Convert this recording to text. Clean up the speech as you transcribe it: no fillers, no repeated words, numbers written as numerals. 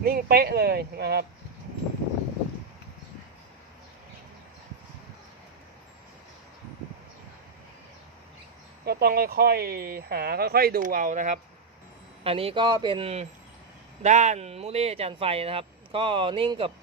นิ่งเป๊ะเลยนะครับ ก็ต้องค่อยๆหาค่อยๆดูเอานะครับ อันนี้ก็เป็น ด้านมูเล่จานไฟนะครับ ก็นิ่งเกือบ